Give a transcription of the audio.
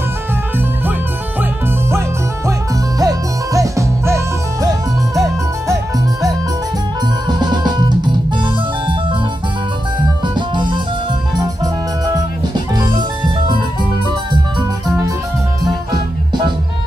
(no speech)